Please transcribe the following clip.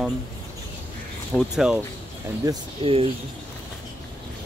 Hotel, and this is